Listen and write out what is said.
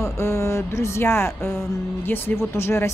Друзья, если вот уже